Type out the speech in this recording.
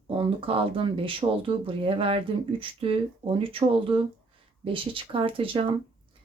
Onluk aldım, 5 oldu. Buraya verdim, 3'tü, 13 oldu. 5'i çıkartacağım.